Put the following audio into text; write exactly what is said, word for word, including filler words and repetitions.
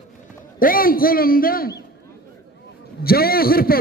O'ng qo'limda Javohir.